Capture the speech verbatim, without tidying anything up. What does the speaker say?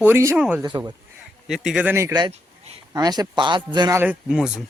पोरीशी पण बोलते सोबत. हे तिघ जण इकडे आहेत. आम्ही असे पाच जण आले मोजून.